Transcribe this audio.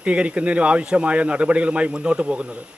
പൂർത്തീകരിക്കുന്നതിനും ആവശ്യമായ നടപടികളുമായി മുന്നോട്ട് പോകുന്നത്.